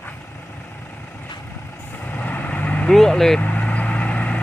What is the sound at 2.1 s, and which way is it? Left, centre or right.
Vehicle, left.